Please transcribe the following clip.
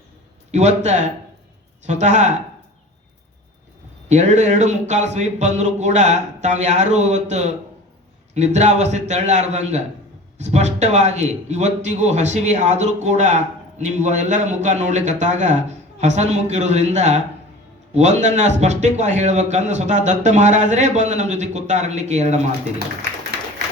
ಇವತ್ತ ಸ್ವತಃ 2, 2:45 ಸಮೀಪ ಬಂದರೂ ಕೂಡ ತಾವು ಯಾರೂ ಇವತ್ತು ನಿದ್ರಾವಸ್ಥೆ ತೆಳ್ಳಾರ್ದಂಗ ಸ್ಪಷ್ಟವಾಗಿ ಇವತ್ತಿಗೂ ಹಸಿವಿ ಆದರೂ ಕೂಡ ನಿಮ್ಮ ಎಲ್ಲರ ಮುಖ ನೋಡ್ಲಿಕ್ಕತ್ತಾಗ ಹಸನ್ ಮುಖ ಇರೋದ್ರಿಂದ ಒಂದನ್ನ ಸ್ಪಷ್ಟವಾಗಿ ಹೇಳ್ಬೇಕಂದ್ರೆ ಸ್ವತಃ ದತ್ತ ಮಹಾರಾಜರೇ ಬಂದು ನಮ್ಮ ಜೊತೆ ಕೂತಾರಲಿಕ್ಕೆ ಎರಡು ಮಾತಿಲ್ಲ.